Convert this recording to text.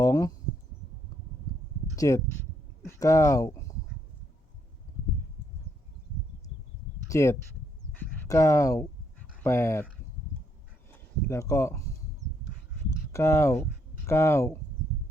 2 7 9 7 9 8 แล้วก็ 9 9